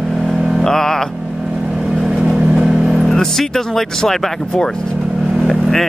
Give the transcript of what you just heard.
The seat doesn't like to slide back and forth.